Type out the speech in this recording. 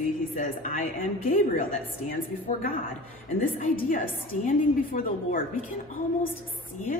He says, I am Gabriel that stands before God. And this idea of standing before the Lord, we can almost see it.